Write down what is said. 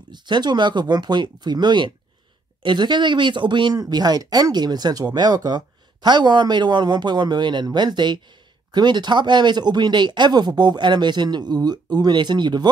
Central America of 1.3 million. It's the second biggest opening behind Endgame in Central America. Taiwan made around 1.1 million on Wednesday, claiming the top animation opening day ever for both animation Illumination.